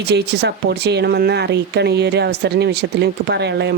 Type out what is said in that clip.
വിജയിച്ച് സപ്പോർട്ട് ചെയ്യണമെന്ന് അറിയിക്കണം ഈ ഒരു അവസര നിമിഷത്തിൽ എനിക്ക് പറയാനുള്ളത്.